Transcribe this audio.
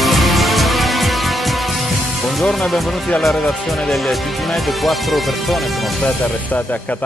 Buongiorno e benvenuti alla redazione del TGMed. Quattro persone sono state arrestate a Catania.